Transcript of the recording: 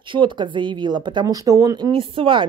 Четко заявила, потому что он не с вами.